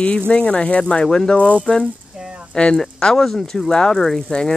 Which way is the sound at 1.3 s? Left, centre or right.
Left.